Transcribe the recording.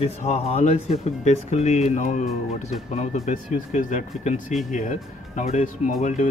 This Hall IC effect basically now, what is it, one of the best use case that we can see here. Nowadays mobile devices.